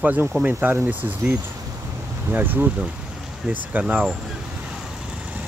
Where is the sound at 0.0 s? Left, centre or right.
Right.